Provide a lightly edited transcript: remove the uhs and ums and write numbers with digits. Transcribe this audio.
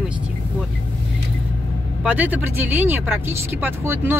Вот. Под это определение практически подходят многие.